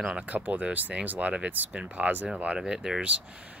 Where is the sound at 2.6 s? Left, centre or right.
Centre.